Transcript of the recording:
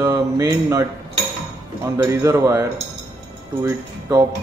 The main nut on the reservoir to its top.